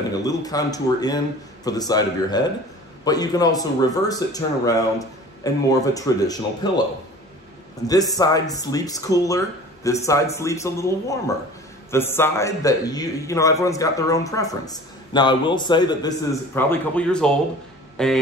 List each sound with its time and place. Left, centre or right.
0.2 s speech: centre
7.8 s speech: centre
17.9 s a sound: centre